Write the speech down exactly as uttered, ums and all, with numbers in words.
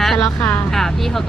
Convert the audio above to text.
ใช่แล้วค่ะ ค่ะพี่เขา